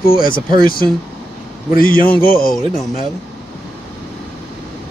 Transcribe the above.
As a person, whether you're young or old, it don't matter.